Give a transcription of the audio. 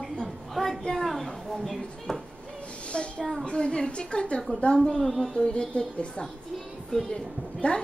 ばあちゃん。ばあちゃん。それでうち帰ったらこう段ボールごと入れてってさ、それで。